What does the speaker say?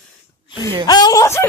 I don't want to.